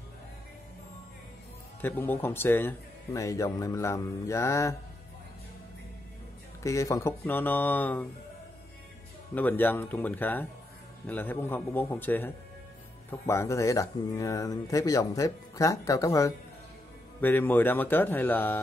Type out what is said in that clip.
Thép 440C nhé. Cái này dòng này mình làm giá cái phân khúc nó bình dân trung bình khá, nên là thép 440C hết. Các bạn có thể đặt thép cái dòng thép khác cao cấp hơn, VD10 Damascus hay là.